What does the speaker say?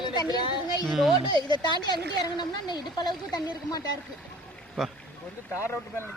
தண்ணி இருக்குதுங்க. இது ரோடு, இதை தாண்டி அங்கிட்டு இறங்குனோம்னா இன்னும் இடுப்பளவுக்கு தண்ணி இருக்க மாட்டா இருக்கு. வந்து தார் ரோட்டு மேல.